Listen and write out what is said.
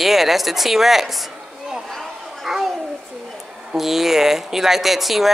Yeah, that's the T-Rex. Yeah, I Yeah, you like that T-Rex?